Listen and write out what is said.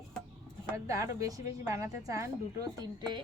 আপনারা যদি আরও বেশি বেশি বানাতে চান, দুটো তিনটে।